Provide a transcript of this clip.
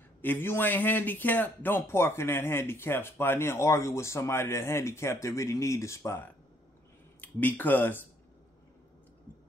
If you ain't handicapped, don't park in that handicapped spot and then argue with somebody that handicapped that really need the spot. Because